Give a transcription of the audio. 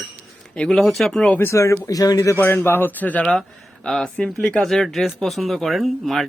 এগুলো হচ্ছে আপনারা অফিস হিসাবে নিতে পারেন, বা হচ্ছে যারা সিম্পলি কাজের ড্রেস পছন্দ করেন।